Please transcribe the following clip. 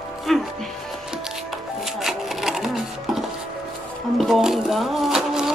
Ang bongga.